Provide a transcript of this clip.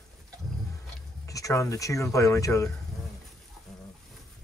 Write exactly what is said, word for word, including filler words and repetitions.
Just trying to chew and play on each other.